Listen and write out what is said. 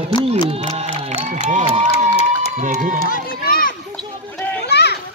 2 para kay number 4. Reguma.